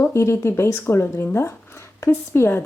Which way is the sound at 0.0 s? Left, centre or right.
Left.